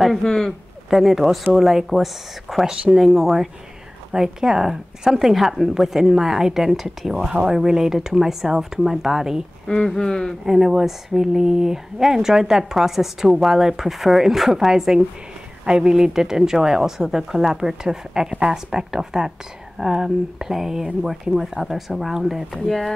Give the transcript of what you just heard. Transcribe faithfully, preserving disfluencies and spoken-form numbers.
But mm-hmm. then it also like was questioning or like, yeah, something happened within my identity or how I related to myself, to my body. Mm-hmm. And it was really, yeah, I enjoyed that process too. While I prefer improvising, I really did enjoy also the collaborative aspect of that um, play and working with others around it. And Yeah.